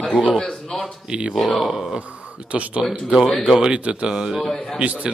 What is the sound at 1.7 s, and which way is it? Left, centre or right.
Speech, centre.